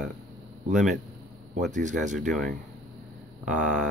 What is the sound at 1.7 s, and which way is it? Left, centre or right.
Speech, right.